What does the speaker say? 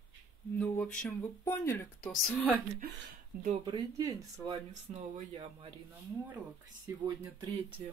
Ну, в общем, вы поняли, кто с вами. Добрый день, с вами снова я, Марина Морлок. Сегодня 3